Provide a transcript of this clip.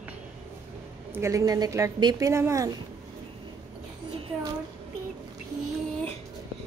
Galing na ni Clark. BP naman. Go BP.